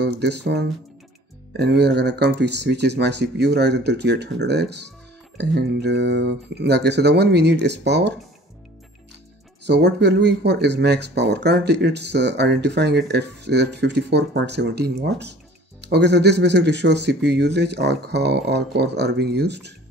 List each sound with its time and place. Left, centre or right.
0.0 s speech: right
9.7 s speech: right